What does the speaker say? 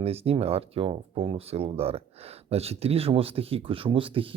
Не зніме, Артіо в повну силу вдари. Значить, ріжемо стихійку. Чому стихійку?